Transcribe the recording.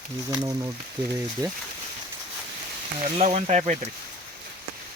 ಈಗ ನಾವು ನೋಡ್ತೇವೆ ಇದೆ. ಎಲ್ಲ ಒಂದು ಟೈಪ್ ಐತ್ರಿ.